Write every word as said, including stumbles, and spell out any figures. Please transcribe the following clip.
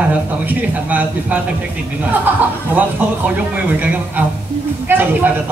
ครับแต่เมื่อกี้หันมาผิดพลาดทางเทคนิคนิดหน่อยเพราะว่าเขาเขายกมือเหมือนกันก็เอา ก็เลยคิดว่า สรุปใครจะตอบ